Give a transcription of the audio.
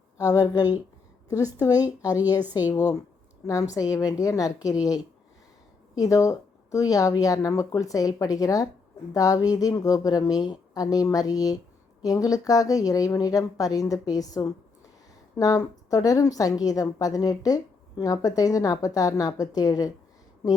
அவர்கள் கிறிஸ்துவை அறிய செய்வோம். நாம் செய்ய வேண்டிய நற்கிரியை. இதோ தூய ஆவியார் நமக்குள் செயல்படுகிறார். தாவீதின் கோபுரமே, அன்னை மரியே, எங்களுக்காக இறைவனிடம் பரிந்து பேசும். நாம் தொடரும் சங்கீதம் 18, 45, 46, 47. நீ.